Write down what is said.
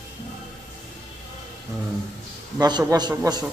বসো বসো বসো।